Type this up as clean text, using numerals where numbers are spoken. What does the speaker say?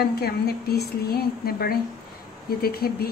के हमने पीस लिए हैं इतने बड़े, ये देखें।